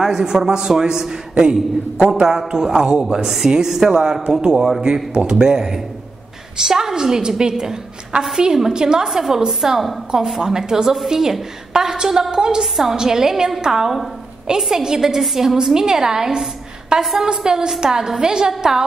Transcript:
Mais informações em contato@cienciaestelar.org.br. Charles Leadbeater afirma que nossa evolução, conforme a teosofia, partiu da condição de elemental, em seguida de sermos minerais, passamos pelo estado vegetal.